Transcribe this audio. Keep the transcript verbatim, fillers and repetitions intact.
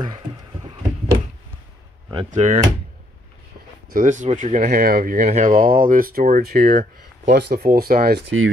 Right there. So this is what you're gonna have. You're gonna have all this storage here, plus the full-size T V.